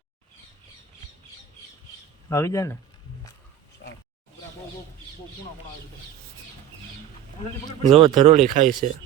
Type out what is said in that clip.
આવી જાય ને. જો ધરોડી ખાય છે.